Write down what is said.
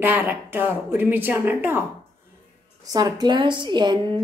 Director ഒരുമിച്ചാണ് കേട്ടോ. Circulars N.